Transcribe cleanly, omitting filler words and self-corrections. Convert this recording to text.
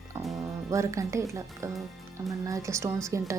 Work అంటే ఇట్లా ఏమన్నా ఇట్లా స్టోన్స్ గింట.